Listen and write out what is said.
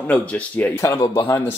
know just yet. Kind of a behind the